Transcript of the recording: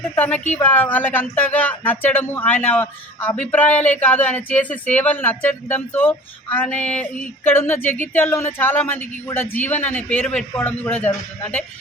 తనకి వాళ్ళకి అంతగా నచ్చడము, ఆయన అభిప్రాయాలే కాదు ఆయన చేసే సేవలు నచ్చడంతో ఆయన ఇక్కడున్న జగిత్యాల్లో ఉన్న చాలామందికి కూడా జీవన్ అనే పేరు పెట్టుకోవడం కూడా జరుగుతుంది. అంటే.